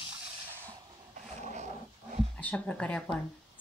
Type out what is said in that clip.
अशा प्रकारे आपण.